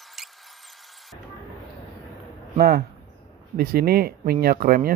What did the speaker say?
Nah, di sini minyak remnya